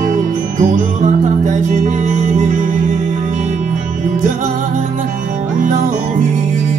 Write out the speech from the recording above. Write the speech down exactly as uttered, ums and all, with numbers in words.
Qu'on aura partagé nous donne l'envie.